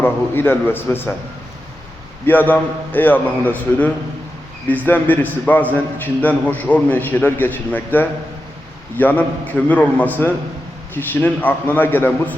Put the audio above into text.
İlel vesvese. Bir adam, ey Allah'ın Resulü, bizden birisi bazen içinden hoş olmayan şeyler geçirmekte, yanıp kömür olması kişinin aklına gelen bu.